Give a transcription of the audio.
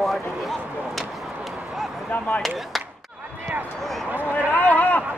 Rauha!